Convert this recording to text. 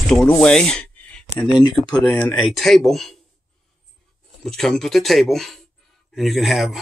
Store it away, and then you can put in a table, which comes with a table, and you can have